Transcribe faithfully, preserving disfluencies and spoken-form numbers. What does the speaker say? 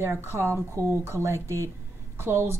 They're calm, cool, collected, closed.